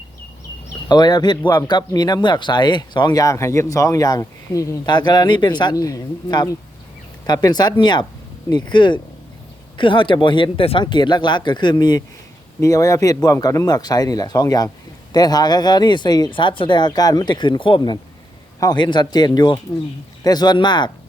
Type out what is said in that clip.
อวัยวะเพศบวมกับมีน้ำเมือกใสสองอย่างให้ยึดสองอย่าง นี่ ถ้ากรณีเป็นสัตว์ ครับ ถ้าเป็นสัตว์เงียบนี่คือเฮาจะบ่เห็นแต่สังเกตหลักๆ ก็คือมีอวัยวะเพศบวมกับน้ำเมือกใสนี่แหละสองอย่าง แต่ถ้ากรณีสัตว์แสดงอาการมันจะขึ้นโคมนั่นเฮาเห็นชัดเจนอยู่ แต่ส่วนมาก